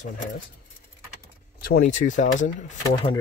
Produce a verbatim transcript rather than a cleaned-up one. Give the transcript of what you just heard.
This one has twenty-two thousand four hundred.